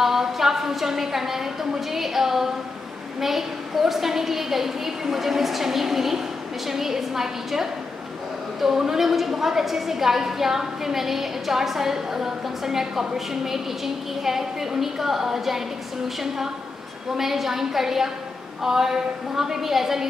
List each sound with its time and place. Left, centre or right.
0.0 s a woman's voice: centre
17.2 s a woman's voice: centre